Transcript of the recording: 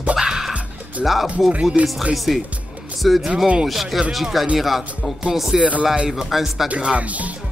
Là pour vous déstresser. Ce dimanche, RJ Kanierra en concert live Instagram.